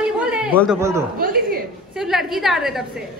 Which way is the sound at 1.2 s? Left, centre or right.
Right.